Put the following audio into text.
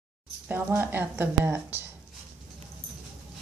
Bella at the Vet.